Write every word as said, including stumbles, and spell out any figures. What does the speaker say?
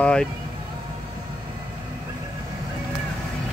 Side.